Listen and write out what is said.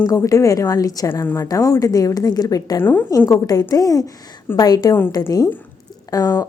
ఇంకొకటి వేరే వాళ్ళు ఇచ్చారనమాట. ఒకటి దేవుడి దగ్గర పెట్టాను, ఇంకొకటి అయితే బయటే ఉంటుంది.